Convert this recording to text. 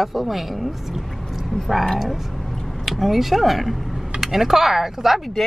Buffalo wings and fries, and we chilling in the car because I be